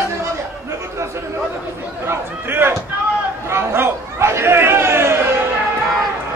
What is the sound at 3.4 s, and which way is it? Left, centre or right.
Chatter, right.